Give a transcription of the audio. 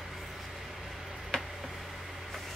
(no speech)